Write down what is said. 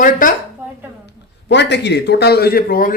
পরেরটা কি রে? টোটাল ওই যে প্রবাবিলিটি।